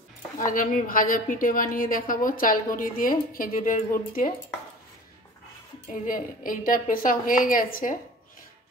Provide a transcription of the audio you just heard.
আজ আমি ভাজা পিঠে বানিয়ে দেখাবো চাল গুঁড়ি দিয়ে, খেজুরের গুড় দিয়ে। এই যে এইটা পেশা হয়ে গেছে।